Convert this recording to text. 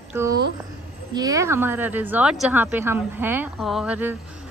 तो ये है हमारा रिजॉर्ट जहाँ पे हम हैं और।